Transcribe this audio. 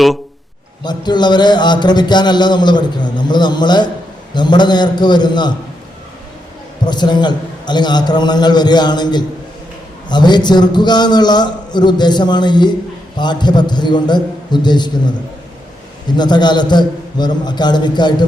മറ്റുള്ളവരെ ആക്രമിക്കാനല്ല നമ്മൾ പഠിക്കുന്നത്. നമ്മൾ നമ്മുടെ നേർക്ക് വരുന്ന പ്രശ്നങ്ങൾ അല്ലെങ്കിൽ ആക്രമണങ്ങൾ വരികയാണെങ്കിൽ അവയെ ചെറുക്കുക എന്നുള്ള ഒരു ഉദ്ദേശമാണ് ഈ പാഠ്യപദ്ധതി കൊണ്ട് ഉദ്ദേശിക്കുന്നത്. ഇന്നത്തെ കാലത്ത് വെറും അക്കാഡമിക്കായിട്ട്.